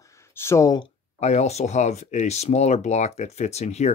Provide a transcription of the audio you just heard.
So I also have a smaller block that fits in here.